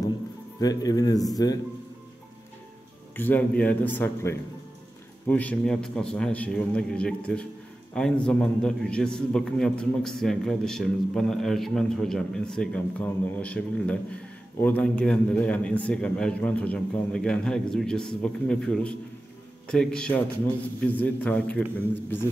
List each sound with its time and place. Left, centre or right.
0.6 s a man's voice: centre
3.2 s a man's voice: centre